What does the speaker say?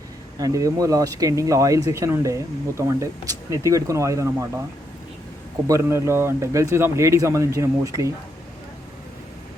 And ఇవేమో లాస్ట్కి ఎండింగ్లో ఆయిల్ సెక్షన్ ఉండే మొత్తం, అంటే నెత్తి పెట్టుకున్న ఆయిల్ అనమాట. కొబ్బరి నూనెలో అంటే గర్ల్స్ లేడీకి సంబంధించిన మోస్ట్లీ.